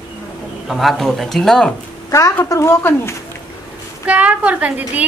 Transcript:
हम हाथ धोते हैं, ठीक ना? का करत हो कनी? का करतन दीदी?